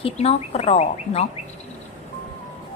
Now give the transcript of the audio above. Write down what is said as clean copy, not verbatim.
คิดนอกกรอบเนาะ